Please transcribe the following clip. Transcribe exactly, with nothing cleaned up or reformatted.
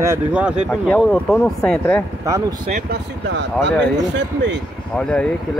É, do Juazeiro do Norte. Aqui eu, eu tô no centro, é? Tá no centro da cidade. tá Olha aí. No centro mesmo. Olha aí que